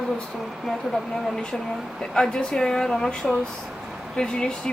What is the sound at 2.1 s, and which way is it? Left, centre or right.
Speech, centre.